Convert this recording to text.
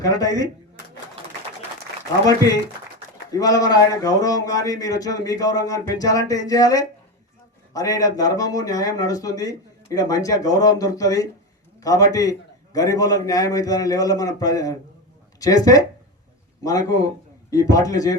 Correct ఇది? కాబట్టి ఇవాళ మరి ఆయన గౌరవం కానీ, మీరు వచ్చినది మీ గౌరవం కానీ పెంచాలంటే ఏం చేయాలి? అరే ఇక్కడ ధర్మము న్యాయం నడుస్తుంది, ఇక్కడ మంచిగా గౌరవం దొరుకుతుంది, కాబట్టి గరీబులకు న్యాయం అవుతుంది అనే లెవెల్లో మనం చేస్తే మనకు ఈ పార్టీలో చేరు.